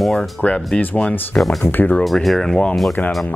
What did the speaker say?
More, grab these ones. Got my computer over here, and while I'm looking at them,